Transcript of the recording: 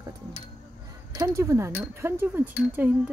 거든요. 편집은 안, 편집은 진짜 힘들어.